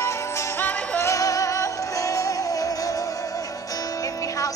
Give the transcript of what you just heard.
Happy birthday. Happy house.